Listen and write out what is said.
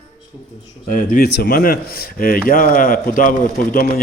Слухаю, що Дивіться, в мене я подав повідомлення.